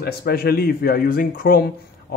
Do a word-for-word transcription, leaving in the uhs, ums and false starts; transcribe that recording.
Especially if you are using Chrome.